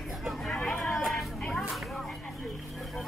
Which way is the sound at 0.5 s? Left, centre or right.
Left.